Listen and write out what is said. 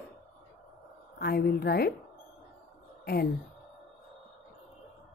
I will write L.